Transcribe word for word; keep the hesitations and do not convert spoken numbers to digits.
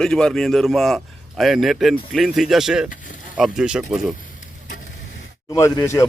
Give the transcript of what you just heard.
જ વારની અંદરમાં અહીંયા net and clean થઈ જશે. આપ જોઈ શકો છો, જ રહે છે.